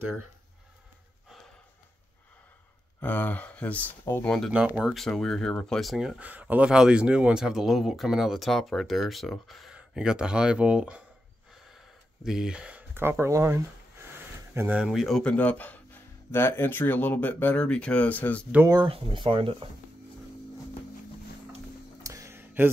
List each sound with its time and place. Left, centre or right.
3.0 s speech: left; by 4.5 s centre
4.5 s speech: centre
4.8 s speech: centre
6.1 s speech: centre
11.7 s a sound: centre
13.2 s speech: right
14.9 s speech: centre
15.2 s speech: centre
18.7 s speech: right
22.0 s music: right
22.4 s a sound: right